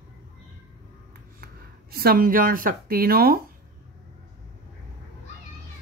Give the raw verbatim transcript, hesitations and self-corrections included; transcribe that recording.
સમજણ શક્તિનો.